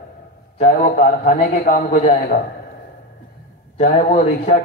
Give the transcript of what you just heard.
चाहे वो कारखाने के काम को जाएगा, चाहे वो रिक्शा।